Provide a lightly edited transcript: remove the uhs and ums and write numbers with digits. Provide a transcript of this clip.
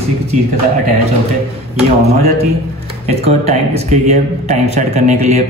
किसी चीज़ के साथ अटैच होकर ये ऑन हो जाती है। इसको टाइम, इसके लिए टाइम सेट करने के लिए।